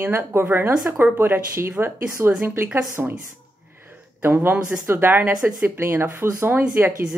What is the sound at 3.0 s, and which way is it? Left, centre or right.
Speech, right.